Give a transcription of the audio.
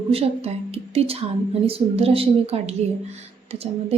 बघू शकताय किती छान आणि सुंदर अशी मी काढली आहे. त्याच्यामध्ये.